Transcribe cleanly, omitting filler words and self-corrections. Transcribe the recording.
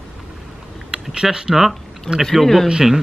Chestnut, if you're watching,